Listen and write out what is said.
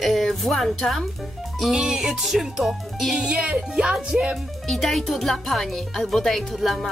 Włączam i trzym to. I jadziem. I daj to dla pani, albo daj to dla mamy.